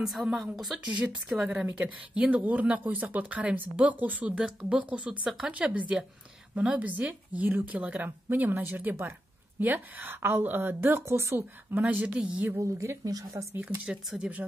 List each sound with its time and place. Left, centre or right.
0.0 s a woman's voice: centre
1.8 s speech: centre
4.4 s a woman's voice: centre
6.8 s a woman's voice: right
11.8 s speech: right
12.5 s speech: right
13.8 s speech: centre